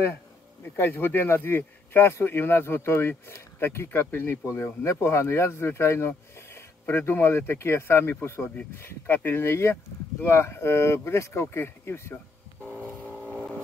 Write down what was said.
Якась година-дві часу, і в нас готовий такий капельний полив. Непогано. Я, звичайно, придумали таке самі по собі. Капельне є, два бризкавки і все.